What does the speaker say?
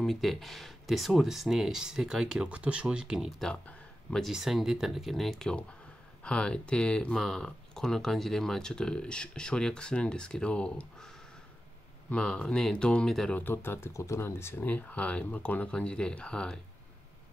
見て、で、そうですね、世界記録と正直に言った。まあ、実際に出たんだけどね、今日。はい。で、まあ、こんな感じで、まあ、ちょっと省略するんですけど、まあね、銅メダルを取ったってことなんですよね。はい。まあ、こんな感じで、はい。